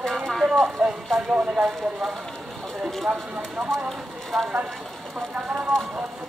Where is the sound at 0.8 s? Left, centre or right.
Centre.